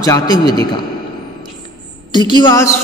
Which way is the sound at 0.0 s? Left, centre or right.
Centre.